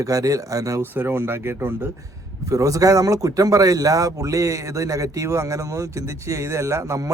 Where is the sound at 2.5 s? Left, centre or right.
Right.